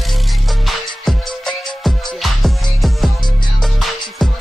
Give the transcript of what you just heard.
Yes.